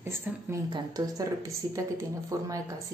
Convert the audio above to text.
Esta me encantó, esta repisita que tiene forma de casita.